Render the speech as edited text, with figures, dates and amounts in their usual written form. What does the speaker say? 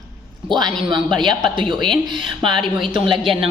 Kuhanin mo ang barya, patuyuin. Maaari mo itong lagyan ng